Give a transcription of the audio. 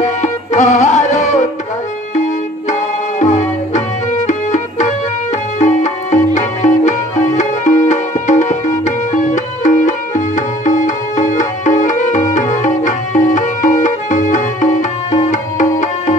थारो।